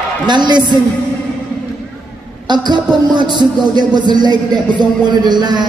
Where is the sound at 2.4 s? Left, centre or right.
Right.